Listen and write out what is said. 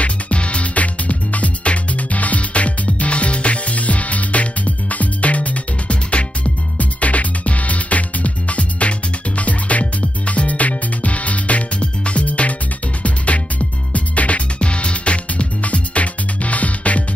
(no speech)